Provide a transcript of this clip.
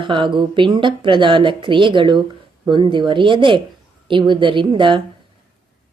ಹಾಗೂ ಪಿಂಡ ಪ್ರದಾನ ಕ್ರಿಯೆಗಳು ಮುಂದುವರಿಯದೆ ಇರುವುದರಿಂದ.